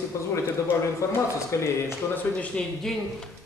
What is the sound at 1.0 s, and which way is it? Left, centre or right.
Speech, left.